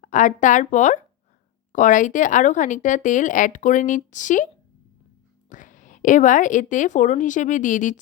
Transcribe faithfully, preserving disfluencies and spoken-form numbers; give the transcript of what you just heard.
আর তারপর কড়াইতে আরও খানিকটা তেল অ্যাড করে নিচ্ছি। এবার এতে ফোড়ন হিসেবে দিয়ে দিচ্ছি।